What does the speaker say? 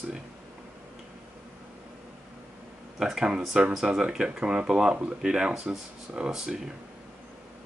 See. That's kind of the serving size that kept coming up a lot, was 8 ounces. So let's see here.